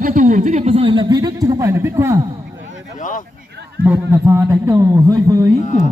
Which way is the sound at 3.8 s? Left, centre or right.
Centre.